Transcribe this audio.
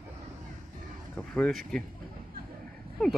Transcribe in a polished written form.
Кафешки. Ну,